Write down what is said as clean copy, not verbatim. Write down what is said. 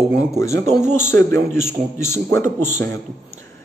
Alguma coisa. Então você deu um desconto de 50%.